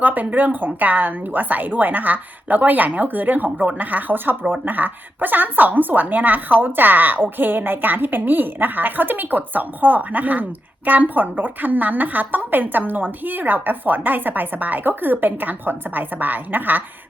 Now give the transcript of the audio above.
ก็เป็นเรื่องของการอยู่อาศัยด้วยนะคะ แล้วก็อย่างนี้ก็คือเรื่องของรถนะคะเขาชอบรถนะคะ เพราะฉะนั้น 2 ส่วนเนี่ยนะเขาจะโอเคในการที่เป็นหนี้นะคะ แต่เขาจะมีกฎ 2 ข้อนะคะ1การผ่อนรถคันนั้นนะคะ ต้องเป็นจำนวนที่เรา afford ได้สบายๆ ก็คือเป็นการผ่อนสบายๆนะคะ